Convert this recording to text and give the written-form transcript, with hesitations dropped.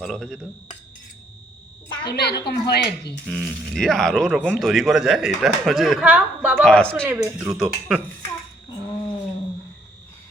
ভালো হয়েছে তো। এগুলো এরকম হয় আর কি। ইয়ে আরো রকম তৈরি করা যায়, এটা হচ্ছে খাও, বাবা একটু ফাস্ট, নেবে। দ্রুত। ও।